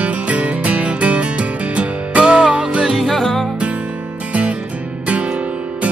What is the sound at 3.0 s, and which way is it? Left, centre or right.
Music, centre.